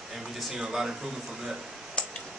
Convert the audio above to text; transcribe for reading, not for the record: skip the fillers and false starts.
And we just seen a lot of improvement from that.